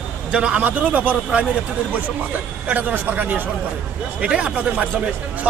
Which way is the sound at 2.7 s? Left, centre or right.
Right.